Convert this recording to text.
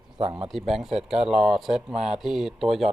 สั่งมาที่แบงค์เสร็จก็รอเซตมาที่ตัวหยอด